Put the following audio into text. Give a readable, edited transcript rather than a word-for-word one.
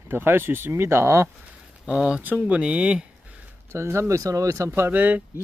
더 갈 수 있습니다. 충분히 1300, 1500, 1800,